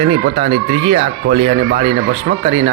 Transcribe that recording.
તેની પોતાની ત્રીજી આંખ ખોલી અને બાળીને ભસ્મ કરી.